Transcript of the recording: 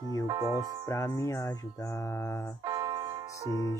Que eu posso pra me ajudar. Seja.